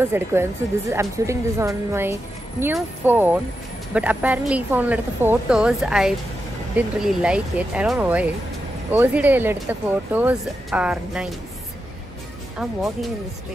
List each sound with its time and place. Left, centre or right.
0.0 s speech: centre